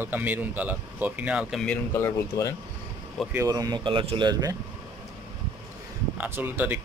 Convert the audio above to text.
হালকা maroon colour, coffee না হালকা মেরুন কালার বলতে পারেন, কফি আবার অন্য কালার চলে আসবে। আঁচলটা দেখতে।